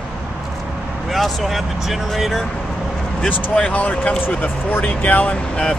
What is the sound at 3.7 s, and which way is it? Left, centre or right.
Speech, left.